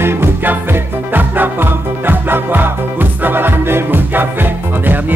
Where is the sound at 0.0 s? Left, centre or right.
Right.